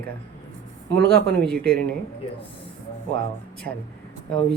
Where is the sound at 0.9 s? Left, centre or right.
Right.